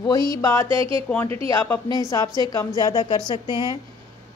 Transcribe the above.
वही बात है कि क्वांटिटी आप अपने हिसाब से कम ज़्यादा कर सकते हैं।